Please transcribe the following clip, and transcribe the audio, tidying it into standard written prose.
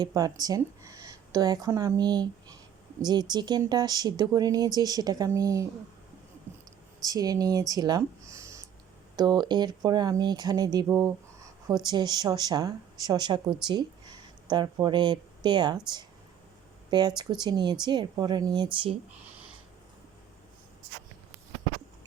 পারছেন। তো এখন আমি যে চিকেনটা সিদ্ধ করে নিয়েছি সেটাকে আমি ছিঁড়ে নিয়েছিলাম। তো এরপরে আমি এখানে দিব হচ্ছে শসা কুচি, তারপরে পেঁয়াজ কুচি নিয়েছি। এরপরে নিয়েছি।